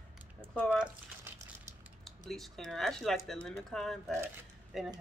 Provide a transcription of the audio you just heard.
The Clorox bleach cleaner. I actually like the lemon kind, but they didn't.